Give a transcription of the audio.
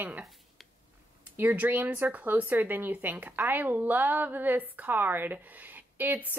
Your dreams are closer than you think. I love this card. It's